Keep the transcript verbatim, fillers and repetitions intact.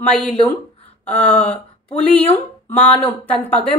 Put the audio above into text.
மயிலும் புலியும் மானும் தன் பகை.